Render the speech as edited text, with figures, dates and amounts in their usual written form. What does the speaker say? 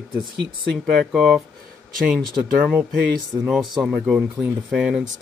This heat sink back off, change the thermal paste, and also I'm gonna go and clean the fan and stuff.